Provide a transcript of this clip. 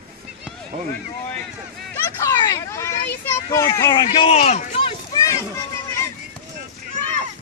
Go, Corin! Go yourself, Go on, Corin, go on! Go, sprint!